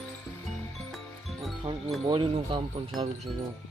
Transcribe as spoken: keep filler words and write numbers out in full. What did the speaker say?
ફ્રન્ટની બોડીનું કામ પણ સારું છે જો.